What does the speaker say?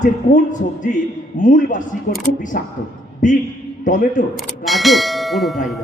কোন সবজির মূল বা শিকড় খুব বিষাক্ত? বিট, টমেটো, গাজর, কোনোটাই।